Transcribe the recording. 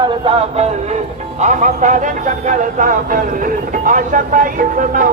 काळजावर, आम्हा साऱ्यांच्या काळजावर आशाताईच नाव.